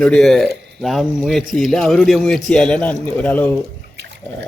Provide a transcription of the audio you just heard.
என்னுடைய நான் முயற்சியில் அவருடைய முயற்சியால் நான் ஓரளவு.